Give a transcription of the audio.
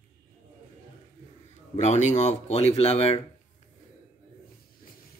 Browning of cauliflower.